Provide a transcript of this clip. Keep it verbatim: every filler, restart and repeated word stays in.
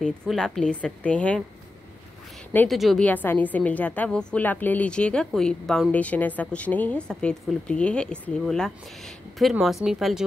सफ़ेद फूल आप ले सकते हैं, नहीं तो जो भी आसानी से मिल जाता है वो फूल आप ले लीजिएगा, कोई बाउंडेशन ऐसा कुछ नहीं है। सफ़ेद फूल प्रिय है इसलिए बोला। फिर मौसमी फल जो।